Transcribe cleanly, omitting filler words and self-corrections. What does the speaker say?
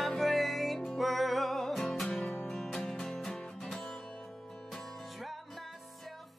Brain world. Drive myself.